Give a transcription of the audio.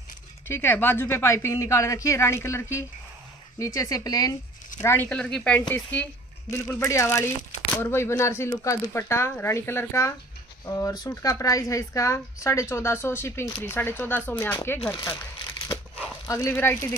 ठीक है। बाजू पे पाइपिंग निकाल रखी है रानी कलर की, नीचे से प्लेन रानी कलर की पैंट इसकी बिल्कुल बढ़िया वाली, और वही बनारसी लुक का दुपट्टा रानी कलर का। और सूट का प्राइस है इसका 1450, शिपिंग फ्री, 1450 में आपके घर तक। अगली वैरायटी।